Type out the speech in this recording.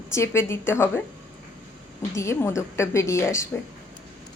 চেপে দিতে হবে, দিয়ে মোদকটা বেরিয়ে আসবে।